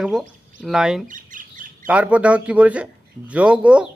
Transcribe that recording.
লিখবো 9। তারপর দেখো কি বলেছে, যোগ ও।